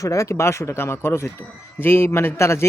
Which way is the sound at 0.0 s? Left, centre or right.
Left.